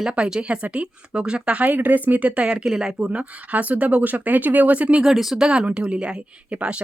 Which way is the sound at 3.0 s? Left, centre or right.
Right.